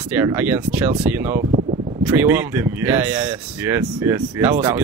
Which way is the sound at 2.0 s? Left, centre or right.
Centre.